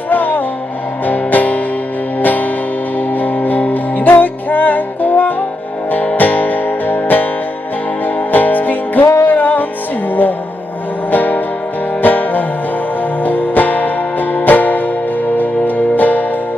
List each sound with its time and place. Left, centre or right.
0.1 s music: left
3.2 s music: left
8.3 s music: left
11.1 s music: left